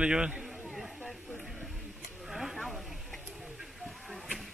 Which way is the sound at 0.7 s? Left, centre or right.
Centre.